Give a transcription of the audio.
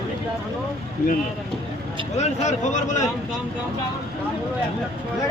বলেন স্যার, খবর বলেন।